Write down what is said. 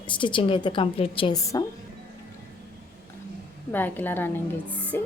Stitching అయితే complete చేస్తాం. Back ఇలా రన్నింగ్ ఇచ్చి.